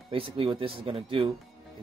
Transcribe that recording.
Basically what this is going to do is